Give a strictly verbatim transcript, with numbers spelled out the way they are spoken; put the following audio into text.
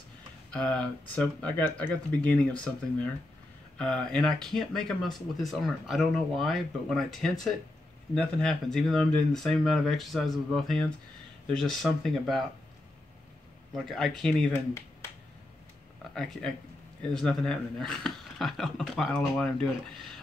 Uh, so I got I got the beginning of something there. Uh, and I can't make a muscle with this arm. I don't know why, but when I tense it, nothing happens. Even though I'm doing the same amount of exercise with both hands, there's just something about, like, I can't even, I, I there's nothing happening there. I don't know why, I don't know why I'm doing it.